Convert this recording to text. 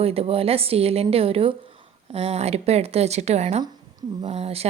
ഇതുപോലെ സ്റ്റീലിന്റെ ഒരു അരിപ്പ എടുത്ത് വെച്ചിട്ട് വേണം.